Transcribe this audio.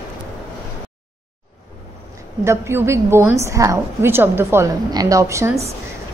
The pubic bones have which of the following? And the options: